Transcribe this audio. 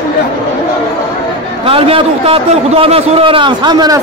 Tarbiya to'xtatib, Xudodan so'raveramiz. Hamma narsa.